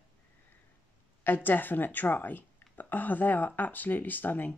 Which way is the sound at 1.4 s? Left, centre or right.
Left.